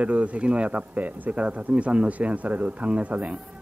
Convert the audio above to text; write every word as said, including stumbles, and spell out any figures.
関の屋達平、それから辰巳さんの主演される丹下左膳。